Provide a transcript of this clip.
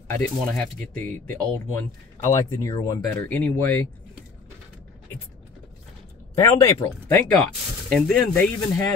I didn't want to have to get the old one. I like the newer one better anyway. It's found April, thank God. And then they even had